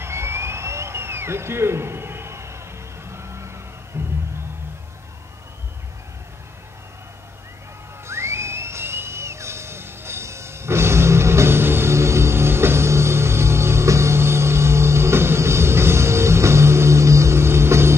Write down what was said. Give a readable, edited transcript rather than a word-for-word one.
Thank you.